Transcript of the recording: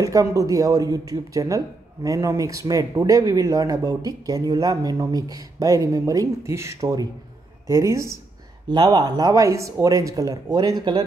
Welcome to our YouTube channel Mnemonics Made. Today we will learn about the cannula mnemonic by remembering this story. There is lava. Lava is orange color. Orange color.